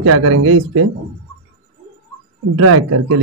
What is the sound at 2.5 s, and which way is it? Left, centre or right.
Speech, right.